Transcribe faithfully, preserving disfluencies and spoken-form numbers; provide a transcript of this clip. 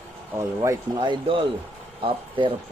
Alright mga idol, after.